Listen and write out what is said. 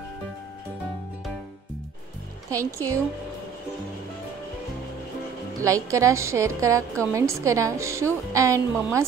Thank you. Like करा, share करा, comments करा. Shiv and mamma.